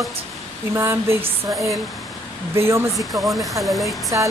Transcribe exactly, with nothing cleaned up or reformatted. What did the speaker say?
עם העם בישראל ביום הזיכרון לחללי צה"ל.